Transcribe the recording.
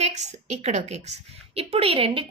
X, ఇక్కడ ఒక X. ఇప్పుడు ఈ రెండు.